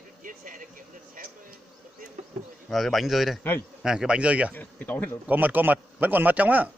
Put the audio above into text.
Và cái bánh rơi đây. Này, cái bánh rơi kìa. Có mật, vẫn còn mật trong á.